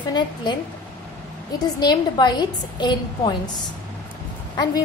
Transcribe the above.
Definite length. It is named by its endpoints. And we